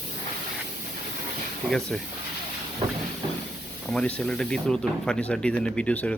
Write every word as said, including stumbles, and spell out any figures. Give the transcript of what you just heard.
ঠিক আছে। আমার এই চ্যানেলটা নিত্য নতুন ফার্নিচার ডিজাইনের ভিডিও ছেড়ে।